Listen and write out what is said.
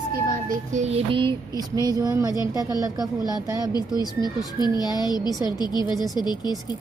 इसके बाद देखिए ये भी इसमें जो है मजेंटा कलर का फूल आता है। अभी तो इसमें कुछ भी नहीं आया, ये भी सर्दी की वजह से देखिए इसकी।